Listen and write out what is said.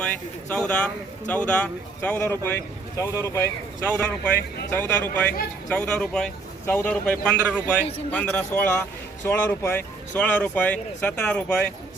14, 14, 14 रुपये, 14 रुपये, 14 रुपये, 14 रुपये, 14 रुपये, 14 रुपये, 15 रुपये, 15, 16, 16 रुपये, 16 रुपये, 17 रुपये.